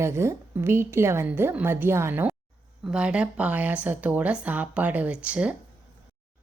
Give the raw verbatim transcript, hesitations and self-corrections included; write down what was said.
பிறகு வீட்டில் வந்து மத்தியானம் வடை பாயாசத்தோட சாப்பாடு வச்சு.